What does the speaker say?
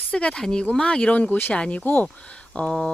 버스가 다니고 막 이런 곳이 아니고.